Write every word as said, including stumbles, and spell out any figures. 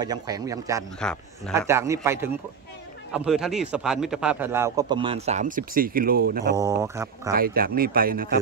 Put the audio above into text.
ยังแขวงเวียงจันทร์ ครับนะฮะ ถ้าจากนี้ไปถึง อำเภอท่าลี่สะพานมิตรภาพไทยลาวก็ประมาณ สามสิบสี่ กิโลนะครับ อ๋อครับครับ ไกลจากนี่ไปนะครับ